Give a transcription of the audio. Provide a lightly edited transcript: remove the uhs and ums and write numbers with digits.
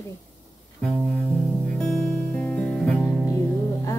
You.